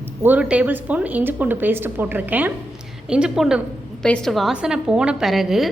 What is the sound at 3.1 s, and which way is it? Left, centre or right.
Speech, centre.